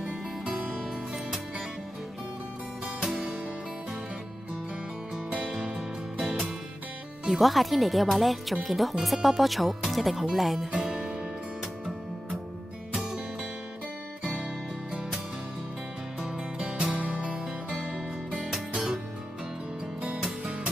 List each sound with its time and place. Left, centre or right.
0.0 s music: right
0.7 s music: centre
3.0 s music: centre
5.8 s music: centre
7.2 s speech: centre
14.2 s music: centre
16.3 s music: centre
16.9 s music: right
18.3 s music: centre
20.2 s music: centre